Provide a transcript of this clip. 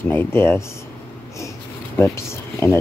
Made this. Whoops. In a